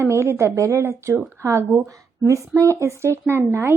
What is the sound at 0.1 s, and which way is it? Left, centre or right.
Speech, right.